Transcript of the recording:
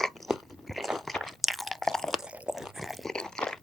(no speech)